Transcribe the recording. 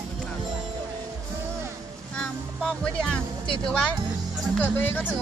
ป้องไว้ดิอ่ะจิถือไว้มันเกิดตัวเองก็ถือ